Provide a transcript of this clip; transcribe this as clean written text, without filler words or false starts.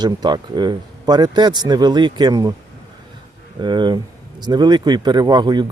Так, паритет з невеликою перевагою.